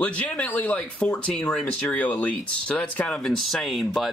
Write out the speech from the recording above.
Legitimately like 14 Rey Mysterio Elites. So that's kind of insane, but